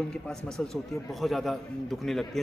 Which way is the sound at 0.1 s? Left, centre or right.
Centre.